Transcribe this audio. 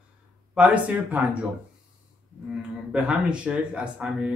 برای سیم پنجم به همین شکل از همین.